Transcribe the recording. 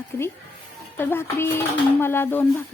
भाकरी. तर भाकरी मला दोन भाकरी.